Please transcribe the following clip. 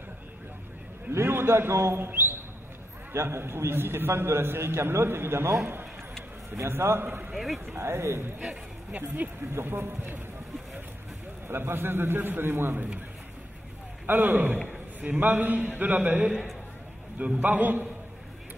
Léo Dagan. Tiens, on retrouve ici des fans de la série Kaamelott, évidemment. C'est bien ça? Eh oui. Allez. Merci. Culture pop. La princesse de Clèves, je connais moins, mais... Alors, c'est Marie Delabaie de Baron.